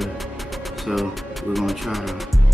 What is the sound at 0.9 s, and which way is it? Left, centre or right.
Speech, centre.